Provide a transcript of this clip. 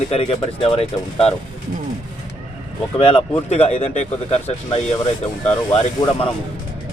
కలిగే పరిస్థితి ఎవరైతే ఉంటారో, ఒకవేళ పూర్తిగా ఏదంటే కొద్ది కన్స్ట్రక్షన్ అయ్యి ఎవరైతే ఉంటారో వారికి కూడా మనం.